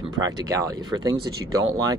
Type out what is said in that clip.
And practicality. For things that you don't like,